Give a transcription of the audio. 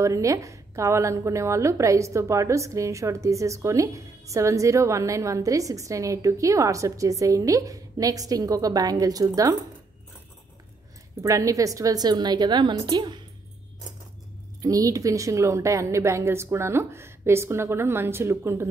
Over India. కావాలనుకునే వాళ్ళు ప్రైస్తో పాటు స్క్రీన్ షాట్ తీసేసుకొని 7019136982కి వాట్సాప్ చేసేయండి. నెక్స్ట్ ఇంకొక బ్యాంగిల్ చూద్దాం. ఇప్పుడు అన్ని ఫెస్టివల్స్ ఉన్నాయి కదా మనకి, నీట్ ఫినిషింగ్లో ఉంటాయి అన్ని బ్యాంగిల్స్ కూడాను. వేసుకున్నా కూడా మంచి లుక్ ఉంటుంది.